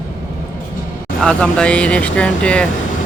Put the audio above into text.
আজ আমরা এই রেস্টুরেন্টে।